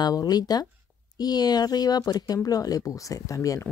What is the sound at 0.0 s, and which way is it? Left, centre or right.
Speech, left.